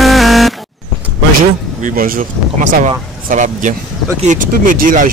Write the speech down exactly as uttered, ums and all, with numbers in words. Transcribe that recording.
Bonjour. Oui, bonjour. Comment ça va? Ça va bien. Ok, tu peux me dire la